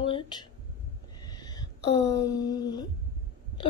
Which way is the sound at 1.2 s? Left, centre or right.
Centre.